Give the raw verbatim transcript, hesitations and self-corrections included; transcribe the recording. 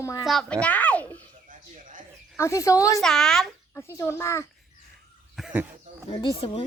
สอบไม่ได้ เอาที่ศูนย์ สาม เอาที่ศูนย์มา เอาที่ศูนย์.